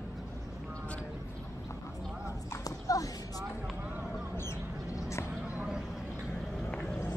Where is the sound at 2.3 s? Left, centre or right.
Left.